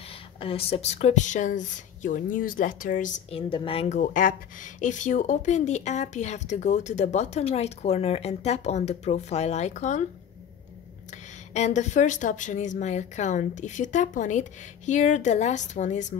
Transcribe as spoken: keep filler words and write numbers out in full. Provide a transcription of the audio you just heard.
uh, subscriptions, your newsletters in the Mango app. If you open the app, you have to go to the bottom right corner and tap on the profile icon. And the first option is my account. If you tap on it, here the last one is